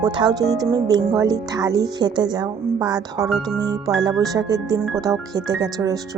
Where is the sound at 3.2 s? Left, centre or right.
Centre.